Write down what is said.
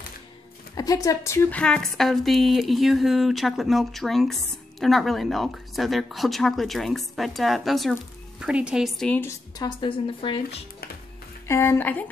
I picked up 2 packs of the Yoo-Hoo chocolate milk drinks. They're not really milk, so they're called chocolate drinks, but those are pretty tasty. Just toss those in the fridge. And I think